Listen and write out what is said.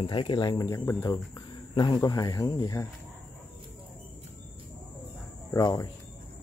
Mình thấy cây lan mình vẫn bình thường, nó không có hài hứng gì ha. Rồi.